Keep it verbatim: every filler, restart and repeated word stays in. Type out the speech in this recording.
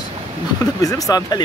Bu da bizim sandalye.